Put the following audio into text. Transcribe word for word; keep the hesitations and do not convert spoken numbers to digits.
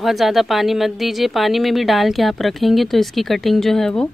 बहुत ज़्यादा पानी मत दीजिए, पानी में भी डाल के आप रखेंगे तो इसकी कटिंग जो है वो।